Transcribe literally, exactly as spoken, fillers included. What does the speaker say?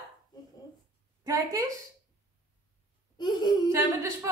Kijk eens. Zijn we de